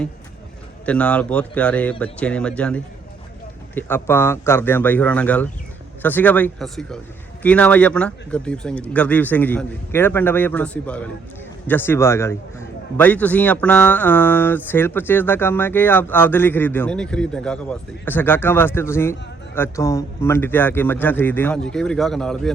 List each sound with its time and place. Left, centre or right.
0.9 s a man's voice: centre